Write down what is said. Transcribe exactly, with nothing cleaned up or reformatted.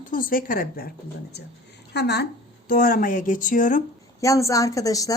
Tuz ve karabiber kullanacağım. Hemen doğramaya geçiyorum. Yalnız arkadaşlar,